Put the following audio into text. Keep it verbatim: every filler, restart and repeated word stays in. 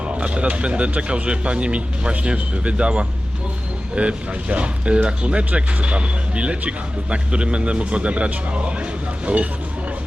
A teraz będę czekał, żeby pani mi właśnie wydała y, y, rachuneczek, czy tam bilecik, na którym będę mógł odebrać ów.